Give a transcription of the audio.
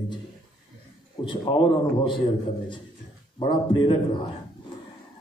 चाहिए, कुछ और अनुभव शेयर करने चाहिए थे। बड़ा प्रेरक रहा है।